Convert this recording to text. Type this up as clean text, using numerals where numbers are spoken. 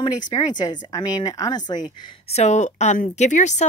Many experiences. I mean, honestly. So give yourself